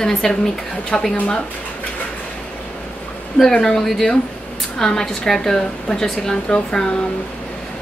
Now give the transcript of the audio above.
And instead of me chopping them up like I normally do, I just grabbed a bunch of cilantro from